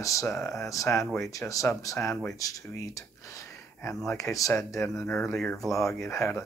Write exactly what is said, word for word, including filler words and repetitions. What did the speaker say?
A sandwich, a sub sandwich to eat. And like I said in an earlier vlog, it had a